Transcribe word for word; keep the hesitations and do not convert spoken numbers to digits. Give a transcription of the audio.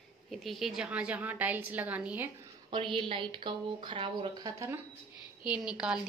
ये देखिए जहाँ जहाँ टाइल्स लगानी है। और ये लाइट का वो ख़राब हो रखा था ना, ये निकाल।